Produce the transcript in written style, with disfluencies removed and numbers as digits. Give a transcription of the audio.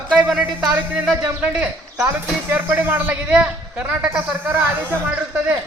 ಬನಹಟ್ಟಿ ತಾಲೂಕಿನಿಂದ ಜಮಖಂಡಿ ತಾಲೂಕಿಗೆ ಸೇರ್ಪಡೆ ಮಾಡಲಾಗಿದೆ. ಕರ್ನಾಟಕ ಸರ್ಕಾರ ಆದೇಶ ಮಾಡಿರುತ್ತದೆ.